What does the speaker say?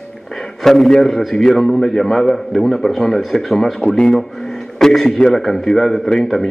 Familiares recibieron una llamada de una persona del sexo masculino que exigía la cantidad de 30